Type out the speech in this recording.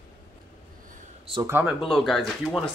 So comment below, guys, if you want to